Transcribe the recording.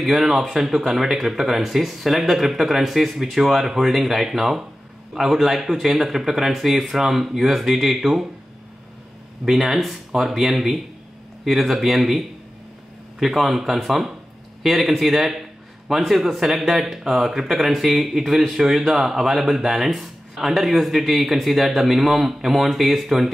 Given an option to convert a cryptocurrencies. Select the cryptocurrencies which you are holding right now. I would like to change the cryptocurrency from USDT to Binance or BNB. Here is the BNB. Click on confirm. Here you can see that once you select that cryptocurrency, it will show you the available balance. Under USDT, you can see that the minimum amount is 20.